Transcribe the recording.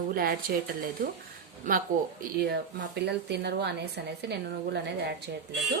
నువ్వులు యాడ్ చేయటం లేదు. మా పిల్లలు తినరు అనేసి నేను నువ్వులు అనేది యాడ్ చేయట్లేదు.